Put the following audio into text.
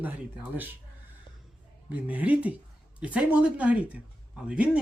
Нагріти, але ж він не грітий. І цей могли б нагріти, але він не.